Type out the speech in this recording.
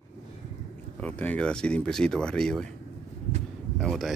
Pero tiene que quedar así limpiecito, barrido, Vamos a estar.